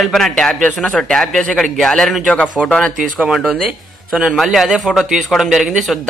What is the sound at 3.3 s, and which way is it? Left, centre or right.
Speech, centre.